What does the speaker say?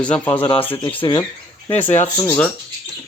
Yüzden fazla rahatsız etmek istemiyorum. Neyse, yatsın bu da.